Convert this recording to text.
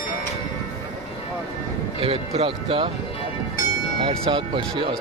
Evet, Prag'da her saat başı.